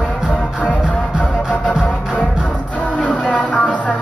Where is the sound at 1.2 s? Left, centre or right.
Left.